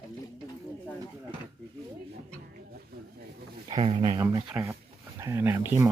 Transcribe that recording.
ท่าน้ำนะครับท่าน้ำที่เหมาะ